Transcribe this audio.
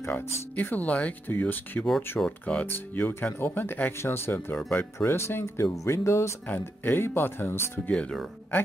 If you like to use keyboard shortcuts, you can open the Action Center by pressing the Windows and A buttons together.